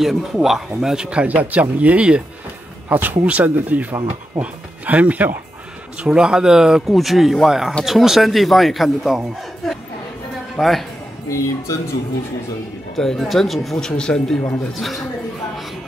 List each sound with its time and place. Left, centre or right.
0.0 s speech: centre
1.2 s speech: right
2.9 s speech: right
6.0 s speech: centre
10.6 s speech: centre
11.2 s speech: left
12.9 s speech: centre